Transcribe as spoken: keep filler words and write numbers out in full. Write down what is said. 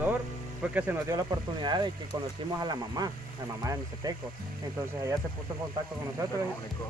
Fue que se nos dio la oportunidad de que conocimos a la mamá, la mamá de Miseteco. Entonces ella se puso en contacto con nosotros.